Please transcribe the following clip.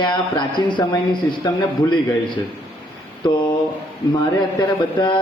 આ પ્રાચીન સમયની સિસ્ટમને ભૂલી ગઈ છે. તો મારે અત્યારે બધા.